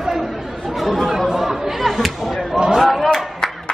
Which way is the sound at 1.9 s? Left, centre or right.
Centre.